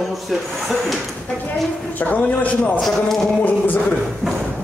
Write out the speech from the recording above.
Можете закрыть. Так я не Так оно не начиналось, как оно может быть закрыто?